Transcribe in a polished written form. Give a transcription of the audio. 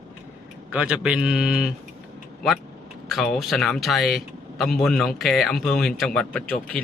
ก็จะเป็น วัดเขาสนามชัยตำบลหนองแคอำเภอหัวหินจังหวัดประจวบคี